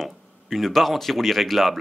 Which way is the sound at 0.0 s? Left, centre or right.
Centre.